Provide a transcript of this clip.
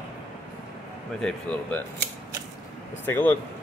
My tape's a little bit. Let's take a look.